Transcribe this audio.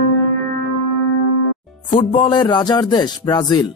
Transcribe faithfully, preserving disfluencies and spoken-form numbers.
ফুটবলের রাজার দেশ ব্রাজিল।